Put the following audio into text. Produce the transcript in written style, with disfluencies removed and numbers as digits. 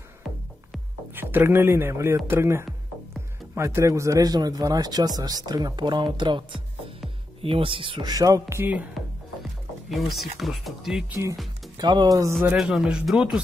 Ще тръгне ли? Няма ли да тръгне? Май трябва да го зареждаме 12 часа, аз ще тръгна по-рано от работа. Има си слушалки, има си простотийки, кабела за зареждане. Между другото,